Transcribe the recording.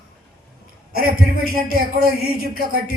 అరే పిరమిడ్లు అంటే ఎక్కడో ఈజిప్ట్లో కట్టి.